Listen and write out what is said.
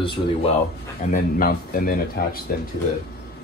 Really well, and then mount and then attach them to the